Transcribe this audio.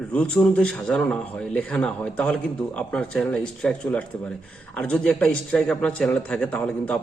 Rules অনুযায়ী সাজানো না হয়, লেখা না হয়, তাহলে কিন্তু আপনার চ্যানেলে স্ট্রাইক চলে আসতে পারে। আর যদি একটা স্ট্রাইক আপনার চ্যানেলে থাকে, তাহলে কিন্তু